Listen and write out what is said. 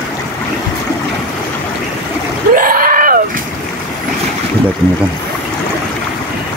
Kita temukan.